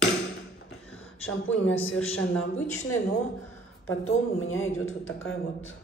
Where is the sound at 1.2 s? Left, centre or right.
Left.